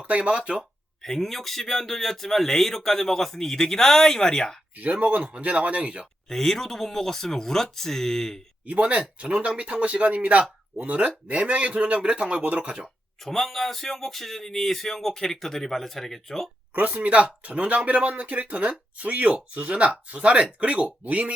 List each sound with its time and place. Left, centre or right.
0.1 s speech: right
1.0 s speech: centre
4.8 s speech: right
6.2 s speech: centre
8.6 s speech: right
13.2 s speech: centre
16.7 s speech: right